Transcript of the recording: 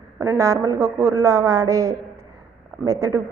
మనం నార్మల్గా కూరలో వాడే మెథడ్.